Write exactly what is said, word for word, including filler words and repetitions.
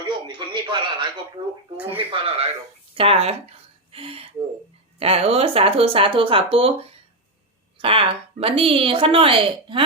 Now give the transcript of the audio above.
โยมนี่คนมีภาระหลายกว่าปู่ปู่มีภาระหลายดอก ค่ะ โอ้ ค่ะโอ้สาธุสาธุค่ะปู่ ค่ะบัดนี้ข้าน้อยฮะ